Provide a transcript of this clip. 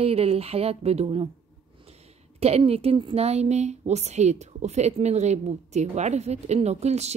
الحياة بدونه. كأني كنت نايمة وصحيت وفقت من غيبوبتي وعرفت إنه كل شيء.